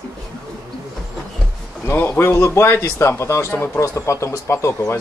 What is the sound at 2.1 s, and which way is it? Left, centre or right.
Speech, left.